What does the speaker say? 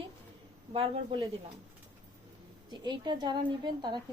বারবার বলে দিলাম যে এইটা যারা নেবেন তারা।